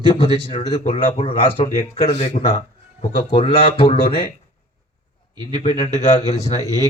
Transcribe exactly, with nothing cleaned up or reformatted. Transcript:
గుర్తింపు తెచ్చినటువంటి కొల్లాపూర్. రాష్ట్రంలో ఎక్కడ లేకున్నా ఒక కొల్లాపూర్లోనే ఇండిపెండెంట్గా గెలిచిన ఏ.